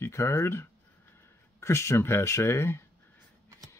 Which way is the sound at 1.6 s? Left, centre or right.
Left.